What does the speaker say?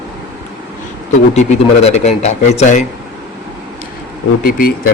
तो OTP तुम्हाला त्या ठिकाणी टाकायचा आहे. OTP त्या.